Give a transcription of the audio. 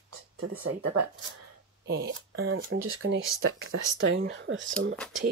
to the side a bit. And I'm just going to stick this down with some tape.